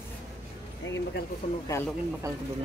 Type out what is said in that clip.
Ay, ginbakal ko kuno kalo, ginbakal ko dula.